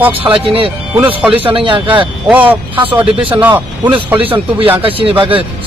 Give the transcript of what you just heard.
Kok salai tini kunu solution wngya hwnkhe o first adhibeshon no kunu solution tubuya hwnkhe chini bagwi.